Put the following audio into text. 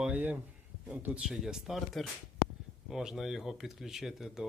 Тут ще є стартер, можна його підключити до.